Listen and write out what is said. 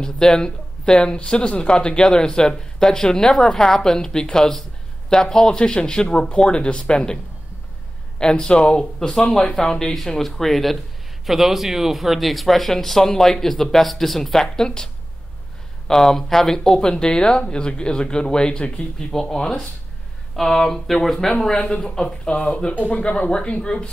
Then citizens got together and said that should never have happened because that politician should have reported his spending. And so the Sunlight Foundation was created. For those of you who've heard the expression, sunlight is the best disinfectant. Having open data is a good way to keep people honest. There was memorandums of the Open Government Working Groups.